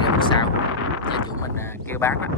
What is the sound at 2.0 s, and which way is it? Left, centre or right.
Speech, centre.